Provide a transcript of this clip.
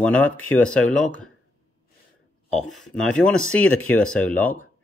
One up, QSO log, off. Now, if you want to see the QSO log,